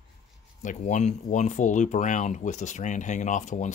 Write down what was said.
Like one full loop around with the strand hanging off to one